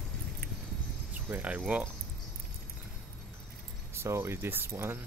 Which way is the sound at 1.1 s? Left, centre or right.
Right.